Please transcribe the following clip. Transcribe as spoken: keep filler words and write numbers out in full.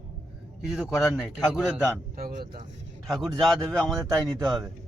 কিছু তো করার নেই, ঠাকুরের দান। ঠাকুরের দান। ঠাকুর যা দেবে আমাদের তাই নিতে হবে।